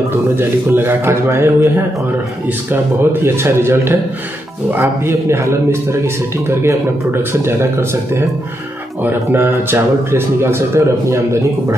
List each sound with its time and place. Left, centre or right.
0.4 s a man's voice: right